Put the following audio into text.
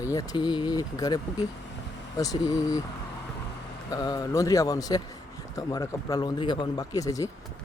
અહીંયાથી ઘરે પૂકી પછી લોન્ડ્રી આવવાનું છે, તો અમારા કપડાં લોન્ડ્રી આવવાનું બાકી છે હજી.